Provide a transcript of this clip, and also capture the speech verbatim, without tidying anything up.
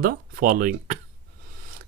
The following.